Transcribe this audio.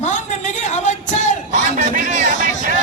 மாண்புமிகு அமைச்சர்.